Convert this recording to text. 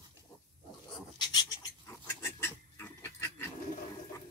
(no speech)